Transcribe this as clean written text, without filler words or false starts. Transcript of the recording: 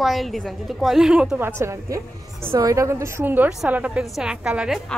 Coil design, যেহেতু কয়েলের মতো পাচ্ছেন আর কি। সো এটাও কিন্তু সুন্দর, সালোয়ারটা পেয়েছেন এক কালারের।